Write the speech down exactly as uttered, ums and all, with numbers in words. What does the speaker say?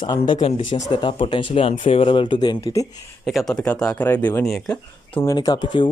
Under conditions that are potentially unfavorable to the entity. එකත් අපි කතා කරයි දෙවැනි එක. තුන්වෙනි එක අපි කිව්වා.